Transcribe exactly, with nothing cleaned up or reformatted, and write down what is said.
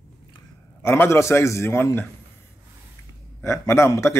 Anamadịrọ sexy, nwanne. Madam, mụta ka.